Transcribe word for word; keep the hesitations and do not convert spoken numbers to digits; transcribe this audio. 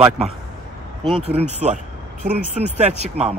Bakma. Bunun turuncusu var. Turuncusunun üstüne çıkma ama.